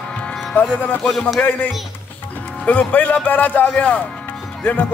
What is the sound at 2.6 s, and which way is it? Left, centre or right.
Speech, left.